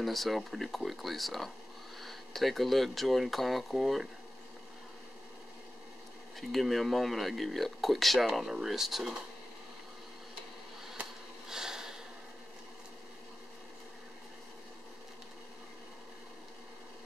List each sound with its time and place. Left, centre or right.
0.0 s speech: centre
6.3 s speech: centre
11.4 s a sound: centre